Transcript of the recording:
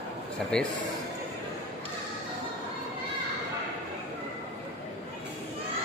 Servis.